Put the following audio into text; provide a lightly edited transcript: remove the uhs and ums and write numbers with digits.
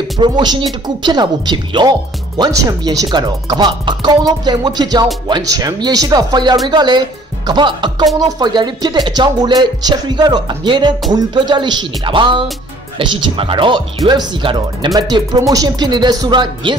Promotion ကြီးတစ်ခုဖြစ်လာဖို့ဖြစ်ပြီးတော့ One Championship ကတော့ကမ္ဘာအကောင်းဆုံးပြိုင်ပွဲဖြစ်ကြောင်း One Championship က fighter တွေကလည်းကမ္ဘာအကောင်းဆုံး fighter တွေဖြစ်တဲ့အကြောင်းကိုလည်း Chetri ကတော့အမြဲတမ်းဂုဏ်ယူပြောကြားလေးရှိနေတာပါ။လက်ရှိချိန်မှာကတော့ UFC ကတော့နံပါတ်1 promotion ဖြစ်နေတယ်ဆိုတာညင်း